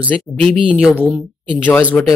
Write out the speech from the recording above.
Baby in your womb enjoys whatever.